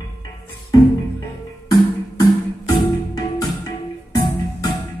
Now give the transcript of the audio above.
(no speech)